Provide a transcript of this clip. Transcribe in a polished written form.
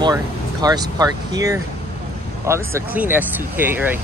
More cars parked here. Oh, this is a clean S2K right